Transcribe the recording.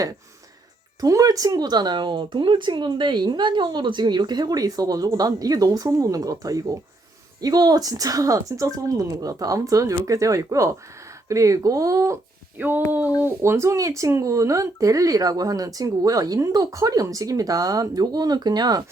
동물 친구잖아요. 동물 친구인데 인간형으로 지금 이렇게 해골이 있어가지고 난 이게 너무 소름 돋는 것 같아, 이거. 이거 진짜 진짜 소름 돋는 것 같아. 아무튼 이렇게 되어 있고요. 그리고 요 원숭이 친구는 델리라고 하는 친구고요. 인도 커리 음식입니다. 요거는 그냥.